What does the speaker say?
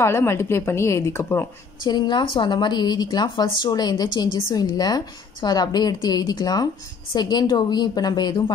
Multiply பண்ணி எழுதிக்க போகிறோம். சரிங்களா? ஸோ அந்த மாதிரி எழுதிக்கலாம். ஃபர்ஸ்ட் ரோவில் எந்த சேஞ்சஸும் இல்லை. ஸோ அதை அப்படியே எடுத்து எழுதிக்கலாம். செகண்ட் ரோவையும் இப்போ நம்ம எதுவும்